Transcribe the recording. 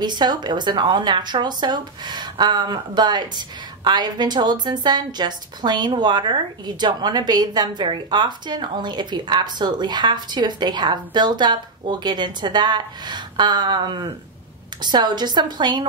Soap. It was an all-natural soap, but I've been told since then, just plain water. You don't want to bathe them very often, only if you absolutely have to. If they have buildup, we'll get into that. So just some plain